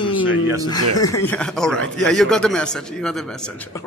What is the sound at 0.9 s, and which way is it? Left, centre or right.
Speech, centre.